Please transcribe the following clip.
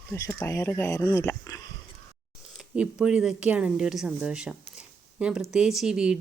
പക്ഷെ പയറ് കയറുന്നില്ല. ഇപ്പോഴിതൊക്കെയാണ് എന്റെ ഒരു സന്തോഷം. ഞാൻ പ്രത്യേകിച്ച് ഈ വീഡിയോ.